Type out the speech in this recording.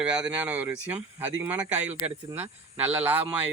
வேதனையான ஒரு விஷயம். அதிகமான காய்கள் கிடச்சிருந்தா நல்ல லாபமாக.